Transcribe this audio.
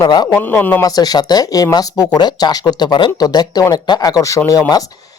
আপনারা অন্য অন্য মাছের সাথে এই মাছ পুকুরে চাষ করতে পারেন। তো দেখতে অনেকটা আকর্ষণীয় মাছ।